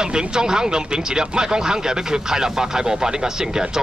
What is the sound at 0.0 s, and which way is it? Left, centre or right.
Speech, right.